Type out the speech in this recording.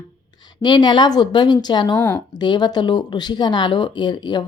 నేనెలా ఉద్భవించానో దేవతలు ఋషిగణాలు.